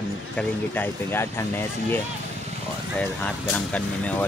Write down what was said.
करेंगे टाइपिंग यार, ठंड ऐसी है। और फिर हाथ गर्म करने में और।